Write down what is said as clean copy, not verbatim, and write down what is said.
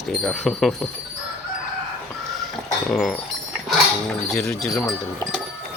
జిర్రు జిర్రుమంటుంది.